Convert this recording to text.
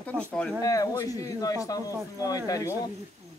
Toda a história, né? Hoje nós estamos no interior.